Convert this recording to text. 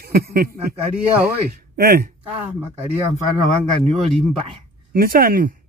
Makalia oi. Eh. Ah, Makalia mfana wanga niyolimba. Ni chani?